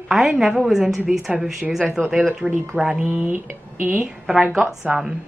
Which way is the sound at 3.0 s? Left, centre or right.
Right.